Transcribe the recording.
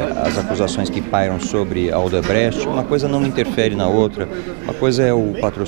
As acusações que pairam sobre a Odebrecht, uma coisa não interfere na outra, uma coisa é o patrocínio.